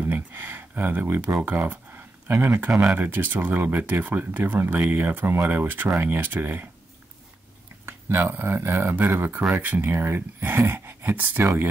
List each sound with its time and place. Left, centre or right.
0.0 s a sound: right
1.4 s speech: right
2.2 s speech: right
7.8 s speech: right